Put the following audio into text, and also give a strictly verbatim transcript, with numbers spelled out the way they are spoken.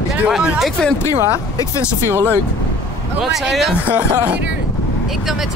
Maar ik vind het prima. Ik vind Sofie wel leuk. Wat zei Oh, maar ik je? Dacht eerder, ik dan met.